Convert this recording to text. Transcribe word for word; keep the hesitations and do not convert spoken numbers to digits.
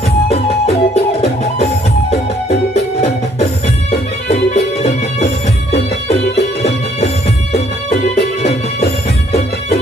(no speech)